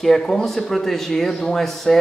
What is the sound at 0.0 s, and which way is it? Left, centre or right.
Speech, centre.